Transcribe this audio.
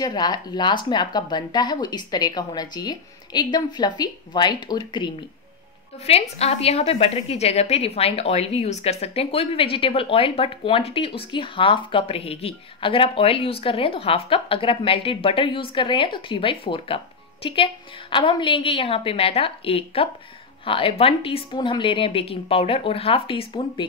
Last में आपका बनता है वो इस तरह का होना चाहिए, एकदम फ्लफी, वाइट और क्रीमी। तो फ्रेंड्स, आप यहाँ पे बटर की जगह पे रिफाइंड ऑयल भी यूज कर सकते हैं, कोई भी vegetable oil, but quantity उसकी हाफ कप रहेगी। अगर आप ऑयल यूज कर रहे हैं तो हाफ कप, अगर आप melted butter use कर रहे हैं तो 3/4 कप। ठीक है, अब हम लेंगे यहाँ पे मैदा 1 कप, 1 टीस्पून हम ले रहे हैं बेकिंग पाउडर और हाफ टी स्पून।